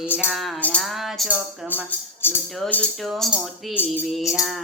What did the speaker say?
વેરાણા ચોકમાં, લૂંટો લૂંટો મોતી વેરાણા.